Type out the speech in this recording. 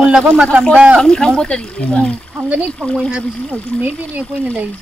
ꯃꯨꯜꯂꯕ ꯃꯇꯝꯗ ꯐꯪꯒꯅꯤ ꯐꯪꯉꯣꯏ ꯍꯥꯏꯕꯁꯤꯁꯨ ꯍꯧꯖꯤꯛ ꯃꯦꯕꯤꯅꯤ ꯑꯩꯈꯣꯏꯅ ꯂꯩꯔꯤꯁꯦ꯫